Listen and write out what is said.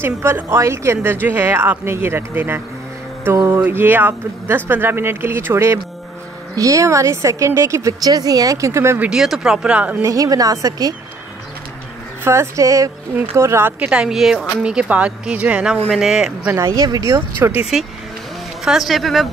Simple oil के अंदर जो है आपने ये रख देना है। तो ये आप 10-15 मिनट के लिए छोड़े। ये हमारी सेकंड डे की पिक्चर्स ही हैं, क्योंकि मैं वीडियो तो प्रॉपर नहीं बना सकी। फर्स्ट डे को रात के टाइम ये अम्मी के पाक की जो है ना वो मैंने बनाई है वीडियो छोटी सी। फर्स्ट डे पे मैं।